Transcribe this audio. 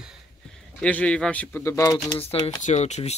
Jeżeli wam się podobało, to zostawcie oczywiście.